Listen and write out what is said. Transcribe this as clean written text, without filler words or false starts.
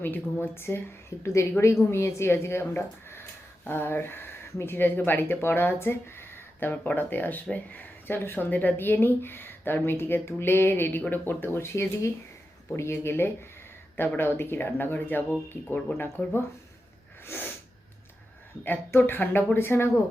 মিঠি ঘুমোচ্ছে, একটু দেরি করেই ঘুমিয়েছি আজকে আমরা। আর মিঠির আজকে বাড়িতে পড়া আছে, তারপর পড়াতে আসবে। চলো সন্ধেটা দিয়ে নিই, তারপর মিঠিকে তুলে রেডি করে পড়তে বসিয়ে দিই। পড়িয়ে গেলে তারপরে ওদিকে রান্নাঘরে যাব, কি করব না করব। এত ঠান্ডা পড়েছে না গো।